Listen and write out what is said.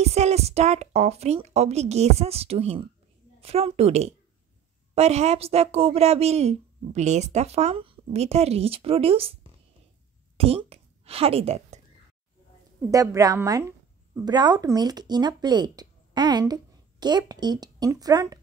Shall start offering obligations to him from today. Perhaps the cobra will bless the farm with a rich produce. Think Haridatt. The Brahman brought milk in a plate and kept it in front